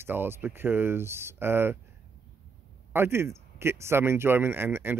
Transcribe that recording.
Stars because I did get some enjoyment and